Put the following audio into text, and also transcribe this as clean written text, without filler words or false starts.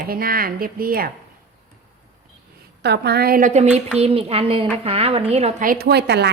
ให้หน้าเรียบๆ ต่อไปเราจะมีพิมพ์อีกอันหนึ่งนะคะ วันนี้เราใช้ถ้วยตะไล